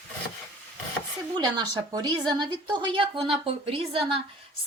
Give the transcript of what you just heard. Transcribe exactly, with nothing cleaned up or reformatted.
Цибуля наша порізана. Від того, як вона порізана,